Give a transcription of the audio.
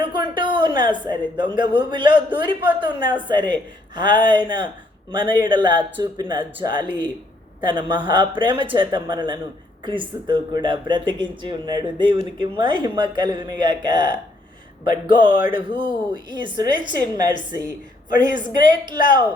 ఎదుర్కొంటూ ఉన్నా సరే, దొంగ ఊబిలో దూరిపోతున్నా సరే, ఆయన మన ఎడల చూపిన జాలి, తన మహాప్రేమ చేత మనలను క్రీస్తుతో కూడా బ్రతికించి ఉన్నాడు. దేవునికి మహిమ కలుగునుగాక. But God, who is rich in mercy, for his great love.